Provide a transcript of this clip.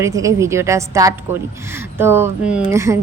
থেকে ভিডিওটা স্টার্ট করি। তো।